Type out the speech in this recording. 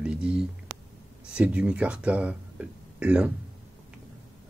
L'ai dit, c'est du micarta lin.